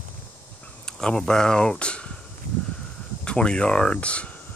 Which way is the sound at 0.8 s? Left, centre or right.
Centre.